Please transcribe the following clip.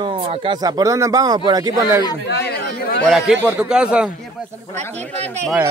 A casa. ¿Por dónde vamos? ¿Por aquí, por tu casa? Vaya.